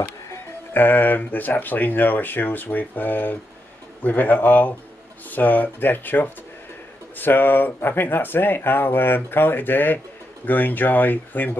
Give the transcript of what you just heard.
There's absolutely no issues with it at all. So dead chuffed. So I think that's it. I'll call it a day. Go enjoy Flimbo.